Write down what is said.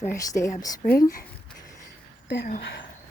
First day of spring. Pero,